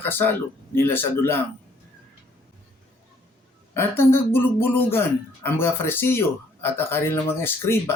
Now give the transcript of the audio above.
Kasalo nila sa dulang. At ang gagbulog-bulugan ang mga Farisiyo at ang kanilang mga eskriba.